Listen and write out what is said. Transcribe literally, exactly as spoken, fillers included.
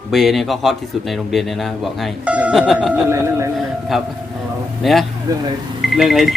เบเนี่ยก็ฮอตที่สุดในโรงเรียนเลยนะบอกให้ เรื่องอะไรเรื่องอะไรเรื่องอะไร ครับ เนี่ย เรื่องอะไร เรื่องอะไร